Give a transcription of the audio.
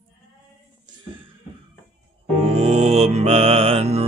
Old man.